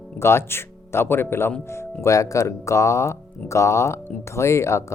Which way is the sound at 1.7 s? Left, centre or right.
Left.